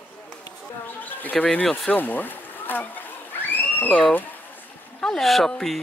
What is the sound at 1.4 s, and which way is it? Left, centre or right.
Speech, left.